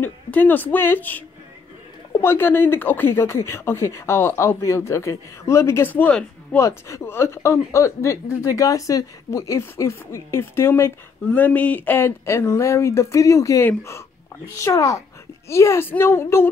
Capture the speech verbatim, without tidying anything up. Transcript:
Nintendo Switch? Oh my god, I need to, okay, okay, okay, I'll, I'll be able to, okay. Let me guess what? What? Uh, um, uh, the, the, the guy said if, if, if they'll make Lemmy and, and Larry the video game. Shut up! Yes, no, no.